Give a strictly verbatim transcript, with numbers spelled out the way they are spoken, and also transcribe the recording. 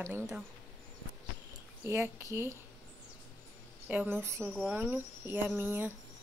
Linda. E aqui é o meu singônio e a minha.